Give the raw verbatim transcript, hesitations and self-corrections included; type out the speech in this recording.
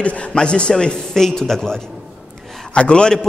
Mas isso é o efeito da glória. A glória.